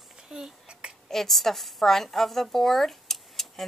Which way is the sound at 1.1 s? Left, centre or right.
Centre.